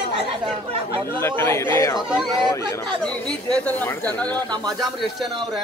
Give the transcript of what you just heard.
ಇಲ್ಲ ಕಣೆ, ಇರಿ. ಇಡೀ ದೇಶದಲ್ಲಿ ನಮ್ಮ ಜನ, ನಮ್ಮ ಅಜಾಮ್ರು ಎಷ್ಟು ಜನ ಅವ್ರೆ.